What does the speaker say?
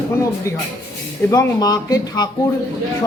এখনও অবধি হয় এবং মাকে ঠাকুর।